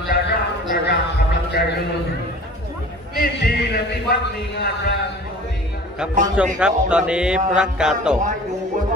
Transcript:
จะร่างจะร่างกำลังจะเริญ นี่ดีนะที่วัดมีงาน ครับคุณผู้ชมครับตอนนี้พระกาโตะ